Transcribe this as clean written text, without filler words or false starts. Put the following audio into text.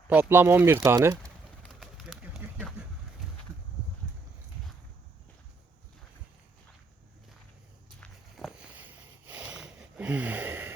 Toplam 11 tane.